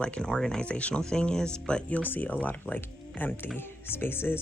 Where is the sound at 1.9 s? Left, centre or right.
Left.